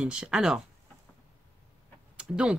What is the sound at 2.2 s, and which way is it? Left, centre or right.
Speech, centre.